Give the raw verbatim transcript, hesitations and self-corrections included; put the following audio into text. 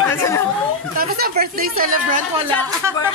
Tapos ang birthday celebrant, wala.